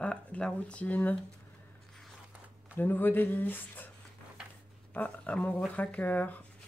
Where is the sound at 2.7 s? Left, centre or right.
Left.